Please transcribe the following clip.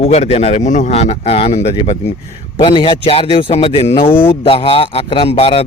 उघड देणार आहे, म्हणून हा आनंदाची बातमी. पण ह्या 4 दिवसामध्ये 9, 10, 11, 12.